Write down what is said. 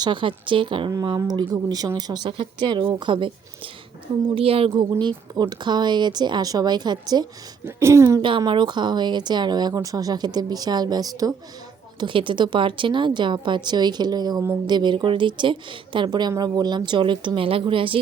শশা খাচ্ছে, কারণ মা মুড়ি ঘুগনির সঙ্গে শশা খাচ্ছে আর ও খাবে। তো মুড়ি আর ঘুগনি ওর খাওয়া হয়ে গেছে, আর সবাই খাচ্ছে। ওটা আমারও খাওয়া হয়ে গেছে। আর ও এখন শশা খেতে বিশাল ব্যস্ত, তো খেতে তো পারছে না, যা পারছে ওই খেলো। দেখো মুখ দিয়ে বের করে দিচ্ছে। তারপরে আমরা বললাম চলো একটু মেলা ঘুরে আসি।